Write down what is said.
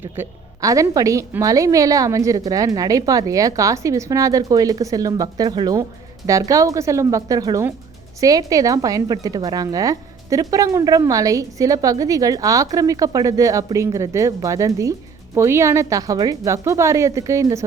இருக்கு. அதன்படி மலை மேலே அமைஞ்சிருக்கிற நடைபாதையை காசி விஸ்வநாதர் கோயிலுக்கு செல்லும் பக்தர்களும் தர்காவுக்கு செல்லும் பக்தர்களும் சேர்த்தே தான் பயன்படுத்திட்டு வராங்க. திருப்பரங்குன்றம் மலை சில பகுதிகள் ஆக்கிரமிக்கப்படுது அப்படிங்கிறது வதந்தி, பொய்யான தகவல். வக்ஃபு வாரியத்துக்கு இந்த